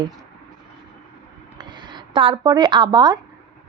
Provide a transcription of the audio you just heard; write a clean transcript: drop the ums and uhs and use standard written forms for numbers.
তারপরে আবার।